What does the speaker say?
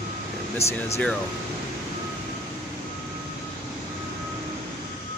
You're missing a zero.